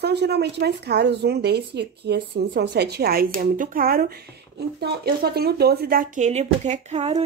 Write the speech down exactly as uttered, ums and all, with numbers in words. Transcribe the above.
São geralmente mais caros. Um desse aqui, assim, são sete reais, é muito caro. Então, eu só tenho doze daquele porque é caro.